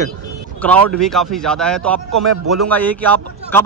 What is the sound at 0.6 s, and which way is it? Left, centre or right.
A man's voice, centre.